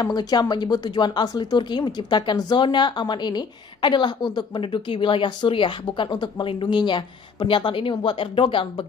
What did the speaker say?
Mengecam menyebut tujuan asli Turki menciptakan zona aman ini adalah untuk menduduki wilayah Suriah, bukan untuk melindunginya. Pernyataan ini membuat Erdogan.